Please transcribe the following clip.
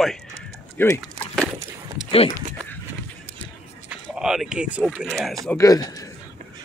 Boy, give me. Give me. Oh, the gate's open. Yeah, it's no good.